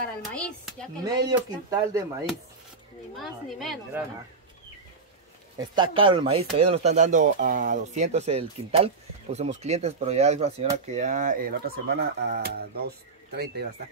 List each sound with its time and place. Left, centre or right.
0.3 s speech: centre
1.3 s speech: centre
3.2 s speech: centre
5.6 s speech: centre; by 13.7 s right